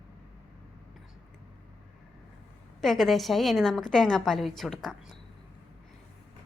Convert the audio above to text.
ഏകദേശമായി. ഇനി നമുക്ക് തേങ്ങാപ്പാൽ ഒഴിച്ച് കൊടുക്കാം.